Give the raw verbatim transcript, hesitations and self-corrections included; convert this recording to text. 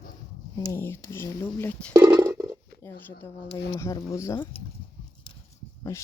Вони їх дуже люблять. Я вже давала їм гарбуза. А.